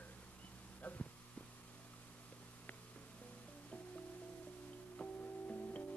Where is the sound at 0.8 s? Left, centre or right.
Left.